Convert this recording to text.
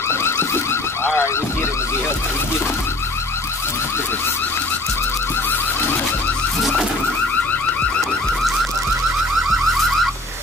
All right, we get it, Miguel. We get it.